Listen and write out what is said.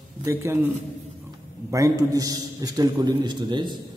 They can bind to this acetylcholinesterase.